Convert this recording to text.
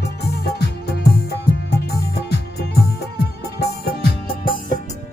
(no speech)